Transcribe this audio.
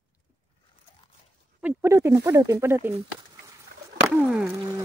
Pudutin, pudutin, pudutin.